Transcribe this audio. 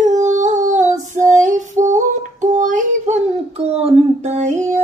Giây phút cuối vẫn còn tay.